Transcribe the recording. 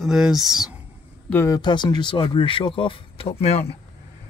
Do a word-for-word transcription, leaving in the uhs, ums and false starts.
There's the passenger side rear shock off, top mount.